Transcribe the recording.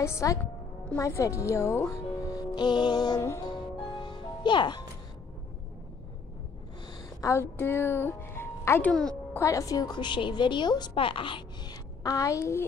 Guys like my video, and yeah, I do quite a few crochet videos, but I